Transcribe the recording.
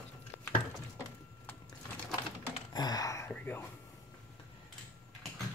There we go.